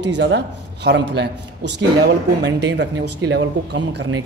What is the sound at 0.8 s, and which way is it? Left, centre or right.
Speech, right.